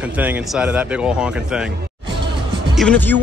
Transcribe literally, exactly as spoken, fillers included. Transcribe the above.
thing inside of that big old honking thing. Even if you